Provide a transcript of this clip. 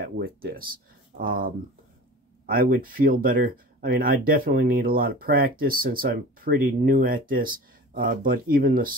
With this. I would feel better. I mean, I definitely need a lot of practice since I'm pretty new at this, but even the